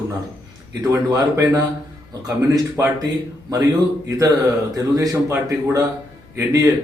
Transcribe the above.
ఉన్నారు. ఇటువంటి వారిపైన కమ్యూనిస్ట్ పార్టీ మరియు ఇతర తెలుగుదేశం పార్టీ కూడా ఎన్డీఏ.